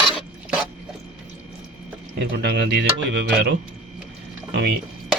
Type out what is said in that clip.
এরপর ঢাকনা দিয়ে দেবো। এভাবে আরও আমি